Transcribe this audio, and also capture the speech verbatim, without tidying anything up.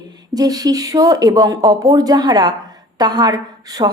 যে শিষ্য এবং অপর যাহারা তাহার।